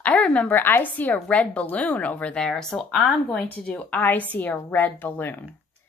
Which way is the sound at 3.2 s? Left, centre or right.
Left.